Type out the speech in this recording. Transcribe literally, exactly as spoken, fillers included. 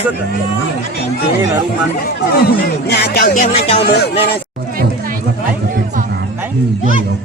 เนี่ยเจ้าแก้มนะเจ้าเลยเลยนะ ตกนะครับก็จะเป็นสนามที่ย่อยออก